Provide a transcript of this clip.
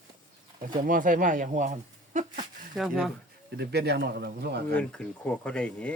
แต่มอไซค์มาอย่างหัวคน เจ้าหัว จะได้เปลี่ยนยางนอกกันแล้วผู้ส่งอาการ เอื้อนขึ้นโคกเขาได้เฮ